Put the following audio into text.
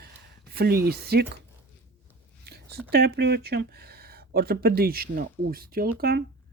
Флісик з утеплювачем, ортопедична устілка.